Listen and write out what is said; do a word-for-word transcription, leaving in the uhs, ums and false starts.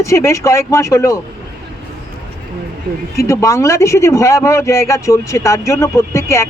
বেশ কয়েক মাস হলো, কিন্তু বাংলাদেশে যে ভয়াবহ জায়গা চলছে তার জন্য প্রত্যেককে এক।